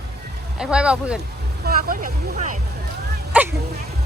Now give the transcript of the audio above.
ไอ้พลอยเบาพื้น เพราะว่าคนแถวผู้ให้